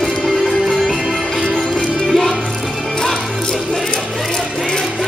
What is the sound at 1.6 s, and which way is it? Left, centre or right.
Music, centre.